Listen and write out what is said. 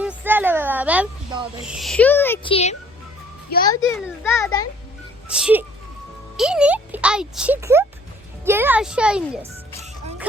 Sizlerle beraber şuradaki gördüğünüz dağdan inip ay çıkıp geri aşağı ineceğiz.